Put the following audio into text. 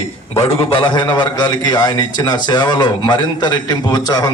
బడుగు బలహీన వర్గాలకి ఆయన ఇచ్చిన సేవలో మరింత రెట్టింపు ఉత్సాహం.